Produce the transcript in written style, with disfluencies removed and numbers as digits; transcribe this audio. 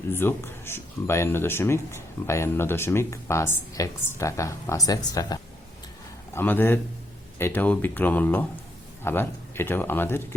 যোগ 52.5x টাকা, 5x টাকা। আমাদের এটাও বিক্রয় মূল্য, আবার এটাও আমাদের।